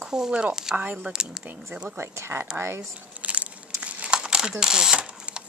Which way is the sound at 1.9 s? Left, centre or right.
Right.